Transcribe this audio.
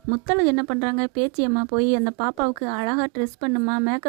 முத்தழகு என்ன பண்ணுறாங்க, பேச்சியம்மா போய் அந்த பாப்பாவுக்கு அழகாக ட்ரெஸ் பண்ணுமா, மேக்கப்.